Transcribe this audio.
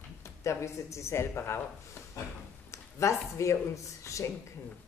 Da wissen Sie selber auch, was wir uns schenken.